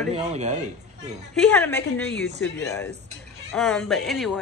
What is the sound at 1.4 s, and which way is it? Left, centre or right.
Speech, centre.